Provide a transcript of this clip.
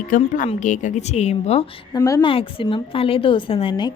Plum കേക്കൊക്കെ ചെയ്യുമ്പോൾ നമ്മൾ മാക്സിമം തലേ ദിവസം തന്നെ.